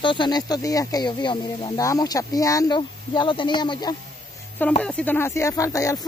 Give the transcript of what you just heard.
Entonces en estos días que llovió, miren, lo andábamos chapeando, ya lo teníamos ya. Solo un pedacito nos hacía falta ya al